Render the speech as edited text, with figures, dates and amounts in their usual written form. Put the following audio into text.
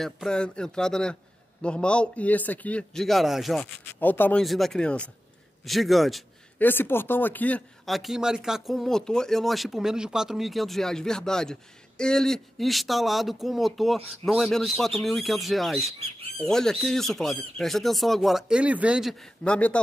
Para entrada, né, normal, e esse aqui de garagem, ó. Olha o tamanhozinho da criança. Gigante. Esse portão aqui em Maricá com motor, eu não achei por menos de R$ 4.500, verdade. Ele instalado com motor não é menos de R$ 4.500. Olha que isso, Flávio. Presta atenção agora. Ele vende na Metal.